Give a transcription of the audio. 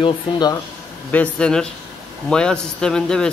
Yosun da beslenir. Maya sisteminde.